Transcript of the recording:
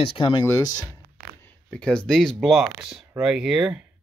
Is coming loose because these blocks right here